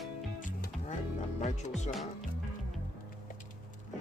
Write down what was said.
All right, now Nitroshine.